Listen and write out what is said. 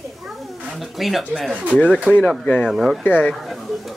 I'm the cleanup man. You're the cleanup man, okay.